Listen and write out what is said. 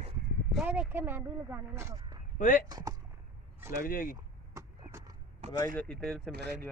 ये देखे, मैं भी लगाने लगा। ओए, लग जाएगी। तो गाइस, इधर से मेरा जो।